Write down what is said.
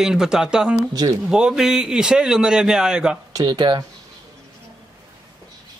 बताता हूँ जी। वो भी इसे जुमरे में आएगा। ठीक है।